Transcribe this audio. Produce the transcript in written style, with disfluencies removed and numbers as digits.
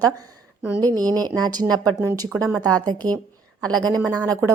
నుండి నేనే నా చిన్నప్పటి నుంచి కూడా మా తాతకి, అలాగనే మా నాన్న కూడా.